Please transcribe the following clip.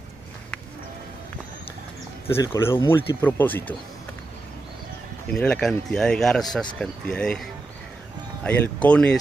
Este es el colegio multipropósito. Y mira la cantidad de garzas, cantidad de... Hay halcones.